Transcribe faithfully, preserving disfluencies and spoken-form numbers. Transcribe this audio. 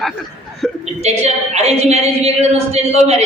त्याच्यात arrange marriage वेगळं नसते, लव्ह मॅरेज.